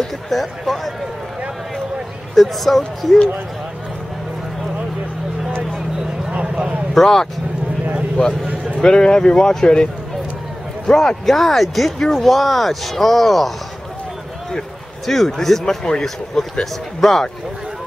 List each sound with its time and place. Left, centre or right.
0.0 s speech: centre
2.3 s speech: centre
6.3 s a sound: right
6.9 s speech: centre
8.5 s a sound: right
8.8 s speech: centre
10.9 s speech: centre
11.2 s speech: centre
15.0 s speech: centre